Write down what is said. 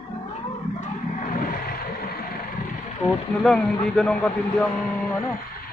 Post na lang, hindi ganun katindi ang ano.